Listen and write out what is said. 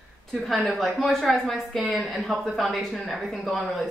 to kind of like moisturize my skin and help the foundation and everything go on really